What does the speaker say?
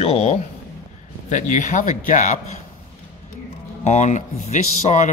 Sure that you have a gap on this side.